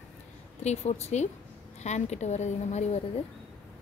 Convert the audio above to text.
3/4 sleeve, hand கிட்ட வருது, இந்த மாதிரி வருது.